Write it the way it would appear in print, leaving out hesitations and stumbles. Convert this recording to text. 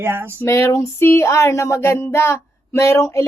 Merong CR na maganda. Merong